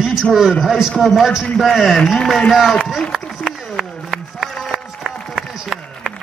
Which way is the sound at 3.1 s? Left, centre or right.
Centre.